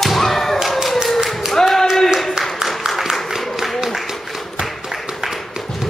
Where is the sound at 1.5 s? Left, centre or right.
Centre.